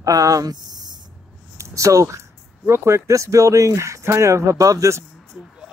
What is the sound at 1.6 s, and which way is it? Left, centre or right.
Speech, right.